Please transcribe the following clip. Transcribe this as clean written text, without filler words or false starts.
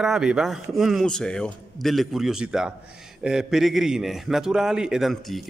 Aveva un museo delle curiosità peregrine, naturali ed antiche.